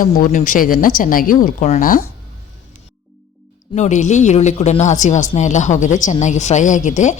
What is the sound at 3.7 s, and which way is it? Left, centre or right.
Speech, left.